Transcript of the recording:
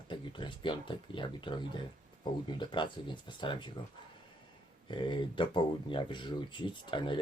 Jutro jest piątek, ja jutro idę po południu do pracy, więc postaram się go do południa wrzucić, a najlepiej.